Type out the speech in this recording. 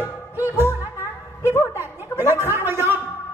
พี่พูดแล้วนะ พี่พูดแบบนี้ก็ไม่ ยังไงข้าไม่ยอม